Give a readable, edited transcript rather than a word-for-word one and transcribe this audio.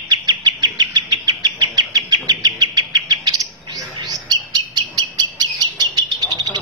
(no speech)